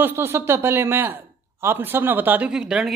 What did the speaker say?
दोस्तों सबसे पहले मैं आप सब ने बता दूं कि डरण की।